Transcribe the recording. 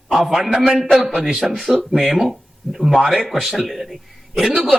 ఆ fundamental positions మేము మారే క్వశ్చన్ లేదని. ఎందుకు?